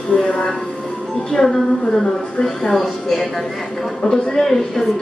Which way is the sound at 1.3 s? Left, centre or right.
Centre.